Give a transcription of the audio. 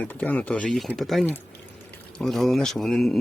Не потягнуть, то вже їхнє питання. От головне, щоб вони.